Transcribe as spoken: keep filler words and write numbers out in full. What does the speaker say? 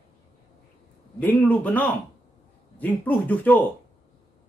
Bing lu benong jing pluh juh cho.